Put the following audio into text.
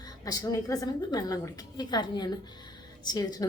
ഭക്ഷണം കഴിക്കുന്ന സമയത്ത് വെള്ളം കുടിക്കുക. ഈ കാര്യം ഞാൻ ചെയ്തിട്ടുണ്ട്.